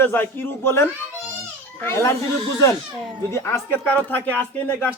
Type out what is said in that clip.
যায়। কি রোগ বলেন? অ্যালার্জি রোগ বুঝেন? যদি আজকে কারো থাকে, আজকে না গাছ।